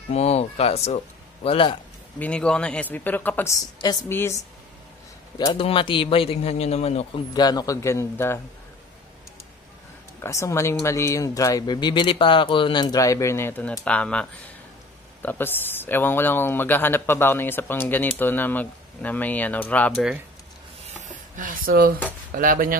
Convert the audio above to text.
Mo. Kaso, wala. Binigo ako ng SB. Pero kapag SB is gadong matibay, tingnan nyo naman oh, kung gaano kaganda. Kaso maling-mali yung driver. Bibili pa ako ng driver na ito na tama. Tapos, ewan ko lang kung maghahanap pa ba ako ng isa pang ganito na may ano, rubber. So, kalaban niya.